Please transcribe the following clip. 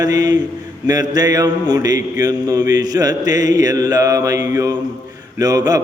നിർദ്ദയം മുടിക്കുന്നു വിശ്വത്തെ എല്ലാം അയ്യോ. ലോക.